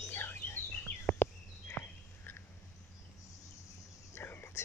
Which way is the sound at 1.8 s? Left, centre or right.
Left.